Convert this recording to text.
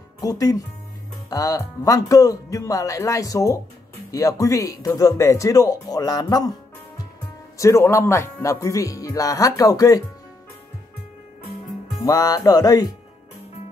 Cotin vang cơ nhưng mà lại lai số thì quý vị thường thường để chế độ là 5. Chế độ 5 này là quý vị là hát karaoke. Mà ở đây.